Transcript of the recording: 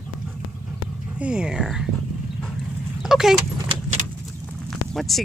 There. Okay. What's he